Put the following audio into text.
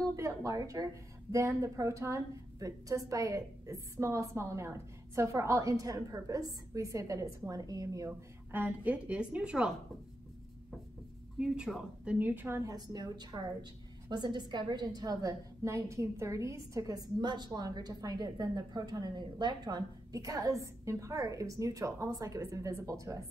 Bit larger than the proton, but just by a small, small amount. So for all intent and purpose, we say that it's 1 AMU, and it is neutral. Neutral. The neutron has no charge. Wasn't discovered until the 1930s. Took us much longer to find it than the proton and the electron because, in part, it was neutral, almost like it was invisible to us.